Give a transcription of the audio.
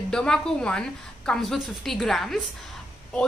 Dermaco one comes with 50 grams.